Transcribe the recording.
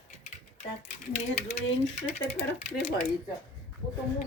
Так медленніше тепер відкривається, тому.